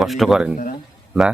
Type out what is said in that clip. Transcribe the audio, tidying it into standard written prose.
কষ্ট করেন না?